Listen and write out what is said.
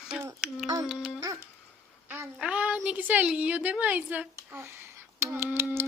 Aa, ne güzel yiyor değil mi Ayza?